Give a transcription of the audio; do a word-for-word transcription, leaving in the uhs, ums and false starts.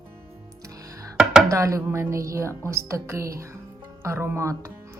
Далі в мене є ось такий аромат.